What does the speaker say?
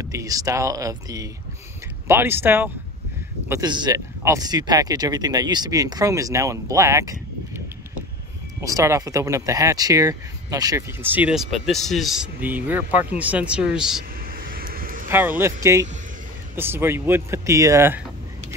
The style of the body style, but this is it. Altitude package, everything that used to be in chrome is now in black. We'll start off with opening up the hatch here. Not sure if you can see this, but this is the rear parking sensors, power lift gate. This is where you would put the